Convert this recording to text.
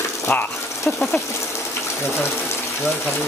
啊。